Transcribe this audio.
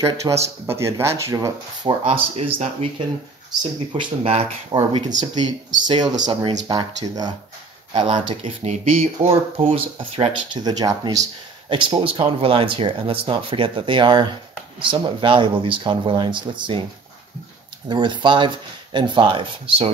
Threat to us, but the advantage of it for us is that we can simply push them back, or we can simply sail the submarines back to the Atlantic if need be, or pose a threat to the Japanese exposed convoy lines here. And let's not forget that they are somewhat valuable, these convoy lines. Let's see. They're worth 5 and 5. So